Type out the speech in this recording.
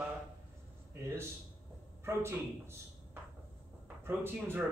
Is proteins. Proteins are